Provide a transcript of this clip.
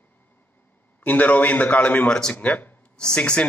இந்த ரோவையும் இந்த காலமையும் மறைச்சிக்கங்க. 6.